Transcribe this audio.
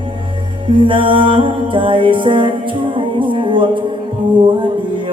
น้ำใจแสนชั่วผัวเดียว